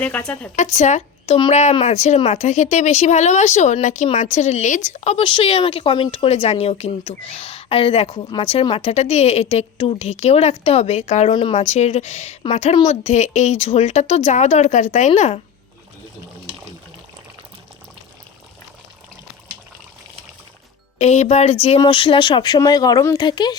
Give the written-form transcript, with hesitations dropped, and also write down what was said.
কাঁচা থাকে। আচ্ছা, তোমরা মাছের মাথা খেতে বেশি ভালোবাসো নাকি মাছের লেজ? অবশ্যই আমাকে কমেন্ট করে জানিও কিন্তু। আর দেখো, মাছের মাথাটা দিয়ে এটা একটু ঢেকেও রাখতে হবে, কারণ মাছের মাথার মধ্যে এই ঝোলটা তো যাওয়া দরকার, তাই না? এইবার যে মশলা সবসময় গরম থাকে।